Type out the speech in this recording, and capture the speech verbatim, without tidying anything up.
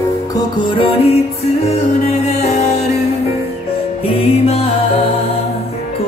心につながる今。